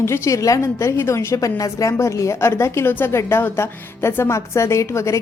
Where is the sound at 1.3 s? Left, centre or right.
Left.